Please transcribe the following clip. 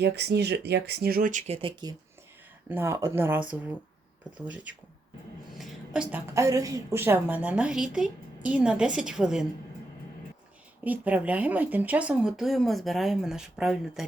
Як сніжочки такі на одноразову подложечку. Ось так, аерогриль уже в мене нагрітий і на 10 хвилин. Відправляємо і тим часом готуємо, збираємо нашу правильну тарілку.